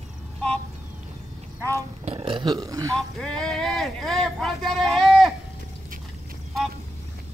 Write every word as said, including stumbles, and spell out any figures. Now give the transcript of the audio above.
Up. Down. Up. ए, ए, ए, पळत्या रे, ए. Up.